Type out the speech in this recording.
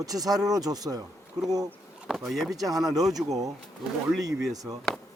고체 사료로 줬어요. 그리고 예비장 하나 넣어주고 요거 올리기 위해서.